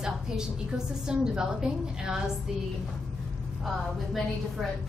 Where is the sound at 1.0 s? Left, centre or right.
Centre.